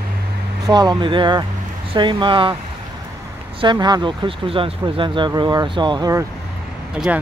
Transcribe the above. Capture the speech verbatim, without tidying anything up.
Follow me there. Same, uh, same handle, Chris Krizans Presents everywhere. So here again.